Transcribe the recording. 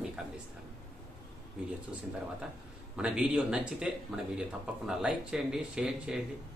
మీకు అందిస్తాను. వీడియో చూసిన తర్వాత మన వీడియో నచ్చితే మన వీడియో తప్పకుండా లైక్ చేయండి, షేర్ చేయండి.